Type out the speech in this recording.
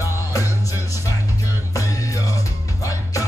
It's his fat.